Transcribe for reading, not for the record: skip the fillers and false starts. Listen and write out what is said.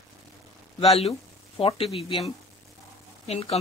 Value 40 ppm in.